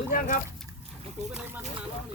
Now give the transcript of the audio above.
ยังครับ